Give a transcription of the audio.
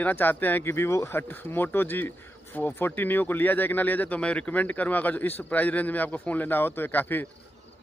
लेना चाहते हैं कि वीवो मोटो G40 neo को लिया जाए कि ना लिया जाए, तो मैं रिकमेंड करूँगा अगर इस प्राइस रेंज में आपको फ़ोन लेना हो तो ये काफ़ी।